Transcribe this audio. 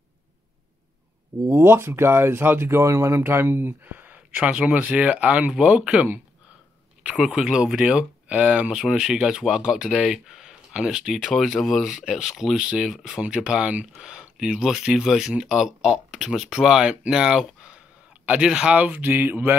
What's up guys, how's it going? Random Time Transformers here, and welcome to a quick little video. I just want to show you guys what I got today, and it's the Toys R Us exclusive from Japan, the rusty version of Optimus Prime. Now, I did have the